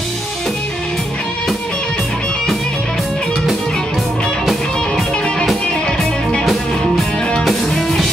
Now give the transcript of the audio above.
(no speech)